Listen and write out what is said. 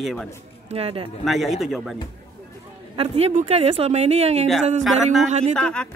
Hewan? Nggak ada. Nah, ya itu jawabannya. Artinya bukan ya selama ini yang desas dari Wuhan itu.